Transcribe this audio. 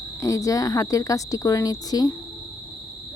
এই যে হাতের কাজটি করে নিচ্ছি।